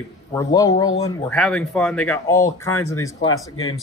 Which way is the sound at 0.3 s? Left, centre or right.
Centre.